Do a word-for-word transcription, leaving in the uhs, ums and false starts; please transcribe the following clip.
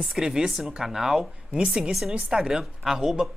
Inscrevesse no canal, me seguisse no Instagram, arroba.